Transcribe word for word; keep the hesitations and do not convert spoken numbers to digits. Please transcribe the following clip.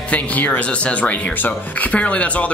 Thing here as it says right here. So apparently that's all.